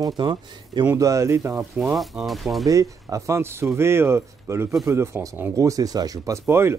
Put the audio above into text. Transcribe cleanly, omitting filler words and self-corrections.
Hein, et on doit aller d'un point A à un point B afin de sauver le peuple de France. En gros, c'est ça, je ne veux pas spoil.